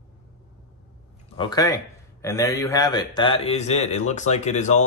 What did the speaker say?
Okay, and there you have it. That is it. It looks like it is all